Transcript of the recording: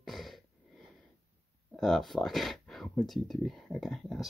Oh, fuck. 1, 2, 3. Okay, yeah.